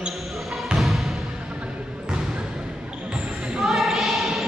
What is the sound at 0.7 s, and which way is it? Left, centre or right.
Music, centre.